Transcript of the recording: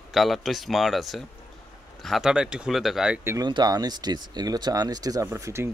কালারটা স্মার্ট আছে। হাতাটা একটু খুলে দেখা, এগুলো কিন্তু আনস্টিচ, এগুলো হচ্ছে আনস্টিচ, আপনার ফিটিং।